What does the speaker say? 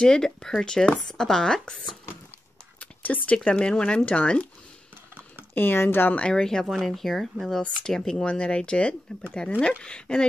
Did purchase a box to stick them in when I'm done. And I already have one in here, my little stamping one that I did. I put that in there. And I